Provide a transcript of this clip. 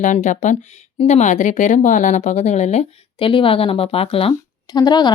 Japan இந்த மாதிரி பெரும்பாலான பகுதிகளில் தெளிவாக நம்ம பார்க்கலாம். சந்திரா.